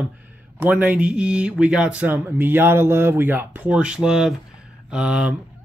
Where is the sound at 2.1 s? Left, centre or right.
Right.